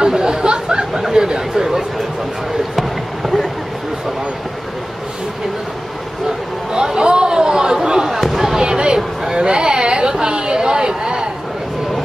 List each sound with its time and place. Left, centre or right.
0.0 s chatter: right
6.7 s chatter: right
8.1 s basketball bounce: centre
8.5 s a sound: right